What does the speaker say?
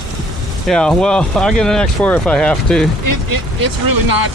Yeah, well, I'll get an X4 if I have to. It's really not.